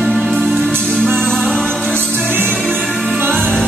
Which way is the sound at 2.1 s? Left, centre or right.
Right.